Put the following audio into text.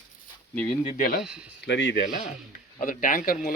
ನೀವು ಹಿಂದಿದೆಯಲ್ಲ, ಸ್ಲರಿ ಇದೆಯಲ್ಲ, ಅದು ಟ್ಯಾಂಕರ್ ಮೂಲಕ.